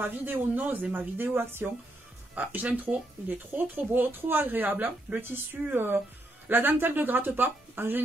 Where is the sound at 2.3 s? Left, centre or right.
Right.